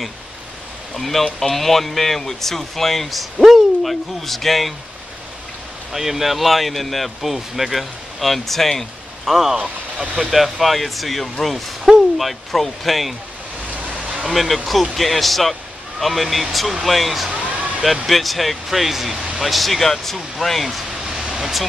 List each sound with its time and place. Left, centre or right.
0.9 s speech: centre
5.9 s speech: centre
9.2 s speech: centre
9.6 s speech: centre
10.3 s speech: centre
14.2 s speech: centre
17.3 s a sound: right
18.0 s speech: centre
21.0 s vehicle: centre